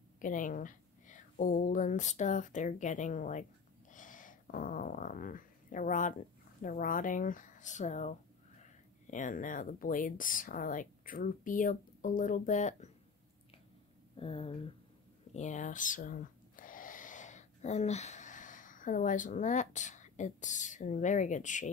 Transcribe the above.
Getting old and stuff. They're getting like all they're rotting, so, and now the blades are like droopy up a little bit. Yeah, so, and otherwise on that, it's in very good shape.